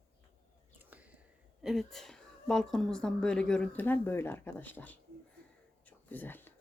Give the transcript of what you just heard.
Evet, balkonumuzdan böyle görüntüler böyle arkadaşlar. Çok güzel.